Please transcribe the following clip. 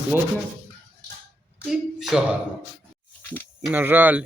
Плотно і все гарно. На жаль,